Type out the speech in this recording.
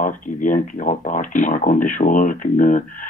Qui viennent, qui repartent, qui me racontent des choses, qui me.